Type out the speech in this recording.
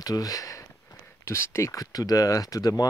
To stick to the